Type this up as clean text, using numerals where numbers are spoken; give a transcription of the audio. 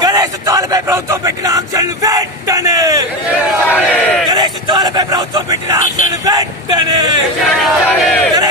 గణేష్ ఉత్సవాలపై ప్రభుత్వం పెట్టిన ఆంక్షలను వెంటనే, గణేష్ ఉత్సవాలపై ప్రభుత్వం పెట్టిన ఆంక్షలను వెంటనే.